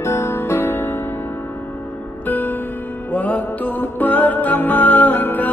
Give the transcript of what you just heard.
Waktu pertama.